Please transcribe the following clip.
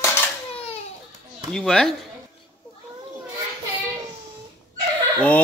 You what? Oh.